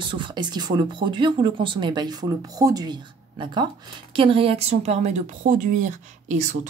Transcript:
Soufre, est-ce qu'il faut le produire ou le consommer? Il faut le produire, d'accord? Quelle réaction permet de produire SO3?